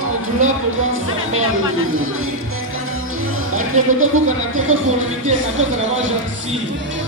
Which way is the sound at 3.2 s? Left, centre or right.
Right.